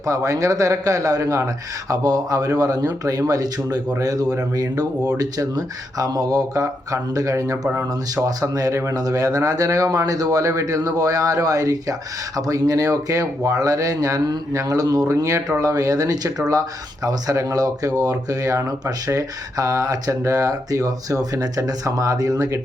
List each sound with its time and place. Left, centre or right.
0.0 s speech: right